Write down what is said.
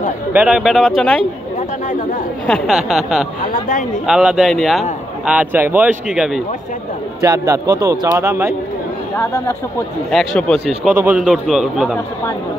বেটা বেটা বাচ্চা নাই? আল্লাহ দেয়নি। আচ্ছা, বয়স কি গাভী? 4 দাঁত। কত চাওয়া দাম ভাই? 125। 125। কত পর্যন্ত উঠলো দাম?